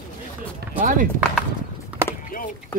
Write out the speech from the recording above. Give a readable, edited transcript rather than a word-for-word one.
Fani.